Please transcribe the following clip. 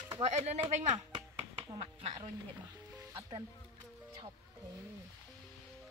វ៉ៃអើលើនេះវិញមកម៉ាក់រុញទៀតមកអត់ទាន់ឈប់ទេ។